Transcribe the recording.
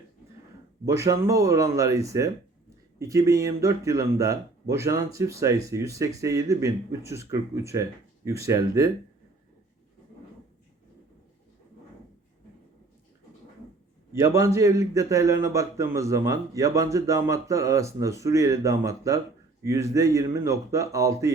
Boşanma oranları ise 2024 yılında boşanan çift sayısı 187.343'e yükseldi. Yabancı evlilik detaylarına baktığımız zaman yabancı damatlar arasında Suriyeli damatlar %20.6.